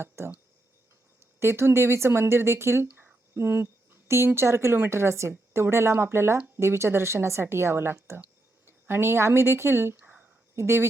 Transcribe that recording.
लागतं. तेथून देवीचं मंदिर देखील 3-4 किलोमीटर असेल, तेवढ्या लांब आपल्याला देवीच्या दर्शनासाठी यावं लागतं. आणि आम्ही देखील देवी.